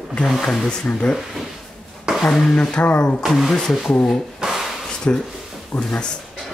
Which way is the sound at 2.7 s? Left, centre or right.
Left.